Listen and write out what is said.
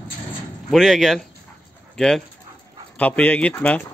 Buraya gel. Gel. Kapıya gitme.